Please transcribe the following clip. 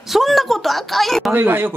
そんなことあかんよ。これがよく。